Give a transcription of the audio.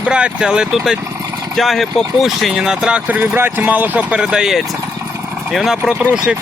Вібрація, але тут тяги попущені, на трактор вібрації мало що передається. І вона протрушує.